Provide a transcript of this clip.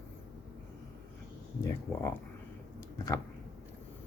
แยกหัวออก นะครับ